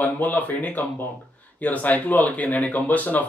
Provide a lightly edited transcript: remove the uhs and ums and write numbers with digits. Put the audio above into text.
1 mole of any compound, here cycloalkane, and a combustion of